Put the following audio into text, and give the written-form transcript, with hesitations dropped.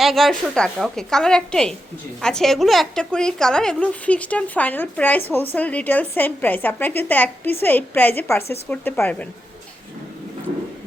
1100 টাকা। ওকে, কালার একটাই? জি। আচ্ছা, এগুলো একটা করেই কালার। এগুলো fixed and final price, wholesale retail same price. আপনারা কিন্তু এক পিসও এই প্রাইসে পারচেস করতে পারবেন।